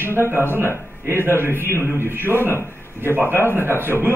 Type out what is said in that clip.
Доказано. Есть даже фильм «Люди в черном», где показано, как все было.